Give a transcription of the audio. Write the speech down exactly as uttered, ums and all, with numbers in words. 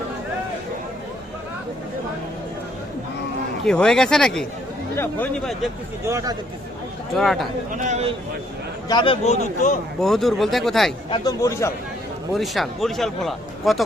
কি হয়ে গেছে নাকি? এটা হয়নি ভাই, দেখতেছি জোড়াটা দেখতেছি। জোড়াটা। মানে ওই যাবে বহুদূর তো। বহুদূর বলতে কোথায়? একদম বরিশাল। বরিশাল। বরিশাল ভোলা। কত?